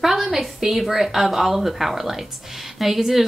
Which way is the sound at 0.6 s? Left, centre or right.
Centre.